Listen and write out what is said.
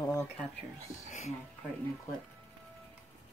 All captures. Create new clip.